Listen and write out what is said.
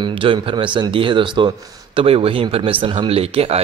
जो इन्फॉर्मेशन दी है दोस्तों, तो भाई वही इन्फॉर्मेशन हम लेके आए।